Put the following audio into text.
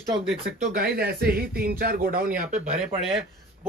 Stock देख सकते हो गाइस, ऐसे ही 3-4 गोडाउन यहाँ पे भरे पड़े हैं।